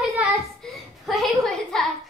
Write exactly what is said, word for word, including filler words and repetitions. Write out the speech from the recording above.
With us. Play with us.